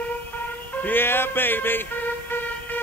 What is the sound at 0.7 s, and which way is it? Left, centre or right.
Music, left.